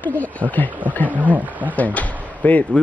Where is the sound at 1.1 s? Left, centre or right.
Right.